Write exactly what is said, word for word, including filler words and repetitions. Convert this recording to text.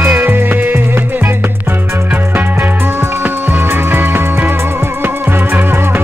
Hey.